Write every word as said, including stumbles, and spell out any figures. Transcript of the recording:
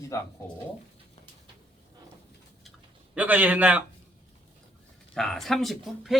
않고. 여기까지 했나요? 자, 삼십구 페이지.